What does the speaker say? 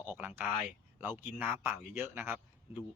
ออกกำลังกาย เรากินน้ำเปล่าเยอะๆนะครับ ดู